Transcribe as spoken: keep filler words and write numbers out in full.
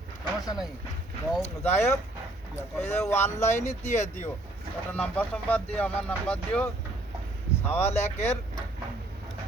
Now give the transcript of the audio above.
সমস্যা নাই, বউ। যাই হোক, এই যে অনলাইনে দিয়ে দিও, একটা নাম্বার টাম্বার দিও, আমার নাম্বার দিও, সওয়াল একের।